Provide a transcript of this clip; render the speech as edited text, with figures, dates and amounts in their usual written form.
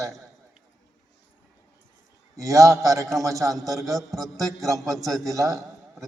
या कार्यक्रमाच्या अंतर्गत प्रत्येक ग्रामपंचायतीला.